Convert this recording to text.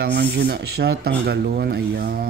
Kailangan dyan na siya tanggalon. Ayan.